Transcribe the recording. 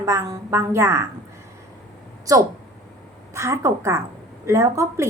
บางอย่าง จบ part เก่าๆ แล้วก็เปลี่ยน